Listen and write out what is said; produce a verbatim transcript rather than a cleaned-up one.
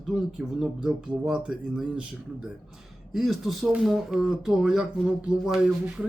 Думки, воно буде впливати і на інших людей. І стосовно е, того, як воно впливає в Україні.